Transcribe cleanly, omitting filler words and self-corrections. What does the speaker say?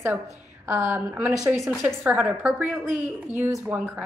So I'm gonna show you some tips for how to appropriately use OneCrux.